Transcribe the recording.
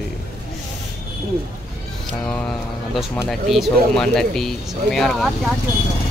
சந்தோஷமாக இருந்தால் டீ, சோகமாக இருந்தால் டீ, செம்மையாக இருக்கும்.